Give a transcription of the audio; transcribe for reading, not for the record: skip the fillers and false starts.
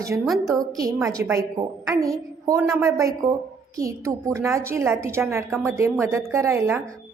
अर्जुन म्हणतो की माझी बायको आणि हो ना माय बायको, की तू पूर्णाजीला तिच्या नाटकामध्ये मदत करायला.